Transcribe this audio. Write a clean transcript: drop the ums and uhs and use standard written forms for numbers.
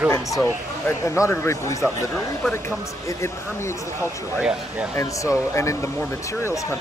And so, and not everybody believes that literally, but it permeates the culture, right? Yeah. And so, and in the more materialist countries,